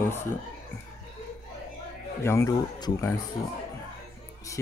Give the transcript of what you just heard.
司、扬州煮干丝。